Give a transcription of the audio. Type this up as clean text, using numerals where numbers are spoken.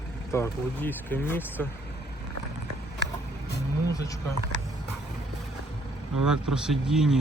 Так, водійське місце. Музичка. Електросидіння.